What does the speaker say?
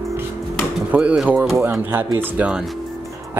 Completely horrible, and I'm happy it's done. I